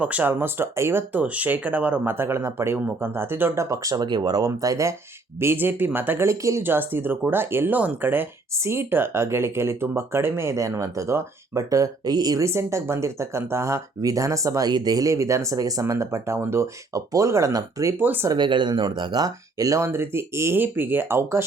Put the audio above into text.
ಪಕ್ಷ ಆಲ್ಮೋಸ್ಟ್ 50 ಶೇಕಡವಾರು ಮತಗಳನ್ನು ಪಡೆಯುವ ಮುಖಾಂತರ ಅತಿ ದೊಡ್ಡ ಪಕ್ಷವಾಗಿ ಹೊರಹೊಮ್ತಾ ಇದೆ. ಬಿಜೆಪಿ ಮತಗಳಿಕೆಯಲ್ಲಿ ಜಾಸ್ತಿ ಇದ್ರೂ ಕೂಡ ಎಲ್ಲೋ ಒಂದು ಕಡೆ ಸೀಟ್ ಗಳಿಕೆಯಲ್ಲಿ ತುಂಬ ಕಡಿಮೆ ಇದೆ ಅನ್ನುವಂಥದ್ದು. ಬಟ್ ಈ ರೀಸೆಂಟಾಗಿ ಬಂದಿರತಕ್ಕಂತಹ ವಿಧಾನಸಭಾ, ಈ ದೆಹಲಿ ವಿಧಾನಸಭೆಗೆ ಸಂಬಂಧಪಟ್ಟ ಒಂದು ಪೋಲ್ಗಳನ್ನು, ಪ್ರೀಪೋಲ್ ಸರ್ವೆಗಳನ್ನು ನೋಡಿದಾಗ ಎಲ್ಲ ಒಂದು ರೀತಿ ಎಎಪಿಗೆ ಅವಕಾಶ.